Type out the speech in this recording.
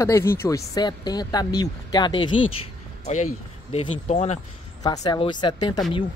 D20 hoje, 70 mil. Quer uma D20? Olha aí, D20 tona, faça ela hoje 70 mil.